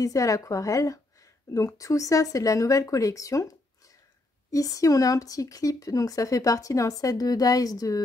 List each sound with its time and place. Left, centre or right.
0.0 s speech: left